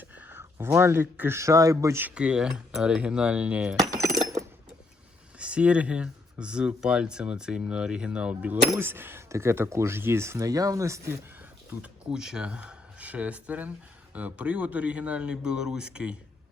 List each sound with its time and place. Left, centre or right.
0.0 s a sound: right
1.1 s speech: right
1.4 s speech: right
2.1 s speech: centre
3.8 s coin: right
5.4 s speech: centre
8.8 s speech: right
11.7 s speech: centre